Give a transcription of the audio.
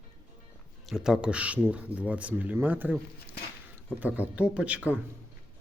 Також шнур 20 мм. Отака топочка.